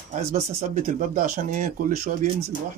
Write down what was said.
عايز بس اثبت الباب ده عشان إيه كل شوية بينزل لوحده.